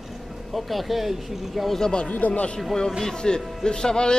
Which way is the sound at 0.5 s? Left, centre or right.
Centre.